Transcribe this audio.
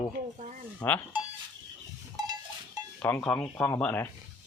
Hă? Khŏng, khŏng, khŏng mơ̆ anai.